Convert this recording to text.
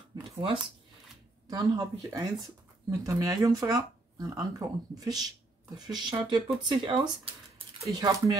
Mit Horst. Dann habe ich eins mit der Meerjungfrau, ein Anker und ein Fisch. Der Fisch schaut ja putzig aus. Ich habe mir